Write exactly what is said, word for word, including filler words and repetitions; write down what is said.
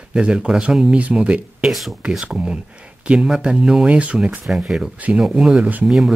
desde el corazón mismo de eso que es común. Quien mata no es un extranjero, sino uno de los miembros.